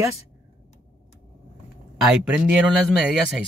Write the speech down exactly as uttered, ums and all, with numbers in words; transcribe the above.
Ahí prendieron las medias, ahí.